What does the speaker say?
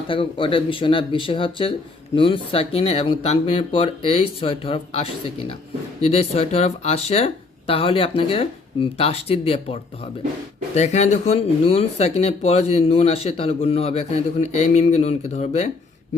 থাকুক ওটা বিষয় না, বিষয় হচ্ছে নুন সাকিনে এবং তানবিনের পর এই ছয়টি হরফ আসছে কিনা। যদি এই ছয়টি হরফ আসে তাহলে আপনাকে তাসদিদ দিয়ে পড়তে হবে। তো এখানে দেখুন নুন সাকিনের পর যদি নুন আসে তাহলে গুণ্য হবে। এখানে দেখুন এই মিমকে নুনকে ধরবে।